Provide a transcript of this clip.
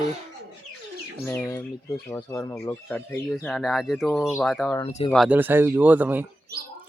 અને મિત્રો, સવાર સવારમાં બ્લોગ સ્ટાર્ટ થઈ ગયો છે અને આજે તો વાતાવરણ છે વાદળછાયું, જુઓ તમે.